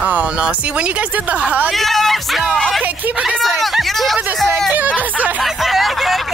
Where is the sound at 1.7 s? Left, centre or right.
Centre.